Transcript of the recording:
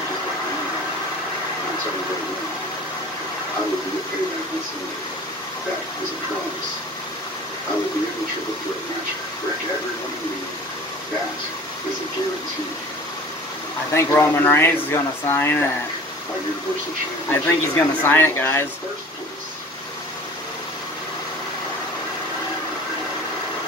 Just like me. And I'm telling you right now, I will be at Payback on Sunday. That is a promise. I will be in the triple threat match, wreck everyone and leave. That is a guarantee. I think Roman Reigns is going to sign it. My Universal Championship. I think he's going to sign it, guys. First place.